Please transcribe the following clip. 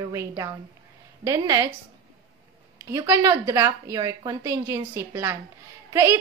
Way down. Then next, you can now draft your contingency plan. Create